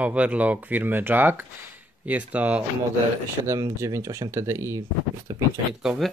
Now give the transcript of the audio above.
Overlock firmy Jack. Jest to model 798 TDI, jest to pięcionitkowy.